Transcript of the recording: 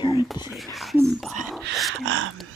Um,